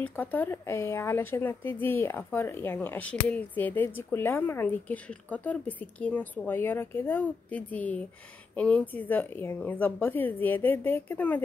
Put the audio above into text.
القطر علشان ابتدي يعني اشيل الزيادات دي كلها. ما عندكيش القطر، بسكينة صغيرة كده، وابتدي ان انتي يعني ظبطي الزيادات دي كده، ما.